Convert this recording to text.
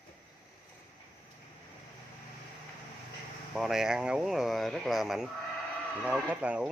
Bò này ăn uống rồi rất là mạnh, nó thích ăn uống.